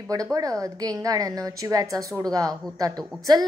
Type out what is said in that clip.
बडबडत गेंगाण्यानं चिव्याचा सोडगा होता तो उचलला.